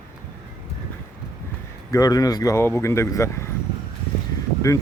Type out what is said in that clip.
Gördüğünüz gibi hava bugün de güzel. Dün